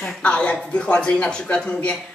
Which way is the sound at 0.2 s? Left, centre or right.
Left.